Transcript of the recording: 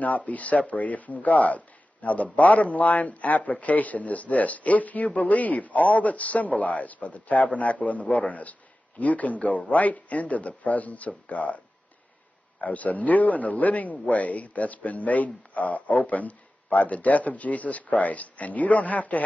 Not be separated from God. Now, the bottom line application is this. If you believe all that's symbolized by the tabernacle in the wilderness, you can go right into the presence of God. There's a new and a living way that's been made open by the death of Jesus Christ, and you don't have to